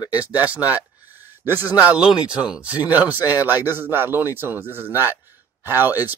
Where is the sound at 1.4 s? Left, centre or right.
Right.